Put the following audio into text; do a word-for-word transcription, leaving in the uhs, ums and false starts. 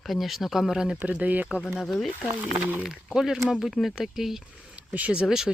Звісно, камера не передає, яка вона велика, і колір, мабуть, не такий. Ще залишилось.